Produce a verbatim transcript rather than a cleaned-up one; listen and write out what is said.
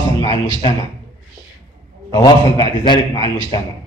مع المجتمع، تواصل بعد ذلك مع المجتمع.